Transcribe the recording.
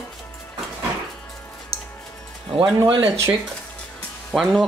One no electric, one no.